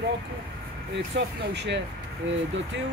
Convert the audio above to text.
Roku cofnął się do tyłu.